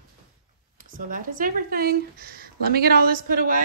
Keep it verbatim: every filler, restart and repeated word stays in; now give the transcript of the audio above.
So that is everything. Let me get all this put away.